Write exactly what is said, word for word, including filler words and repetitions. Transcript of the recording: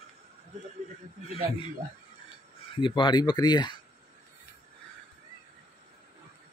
ये पहाड़ी बकरी है।